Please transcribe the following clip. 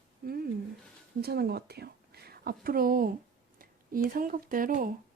괜찮은 것 같아요. 앞으로 이 삼각대로.